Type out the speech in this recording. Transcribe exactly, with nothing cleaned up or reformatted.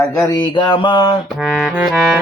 గ రి గ మ.